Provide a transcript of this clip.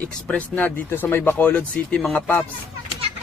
Express na dito sa may Bacolod City mga paps.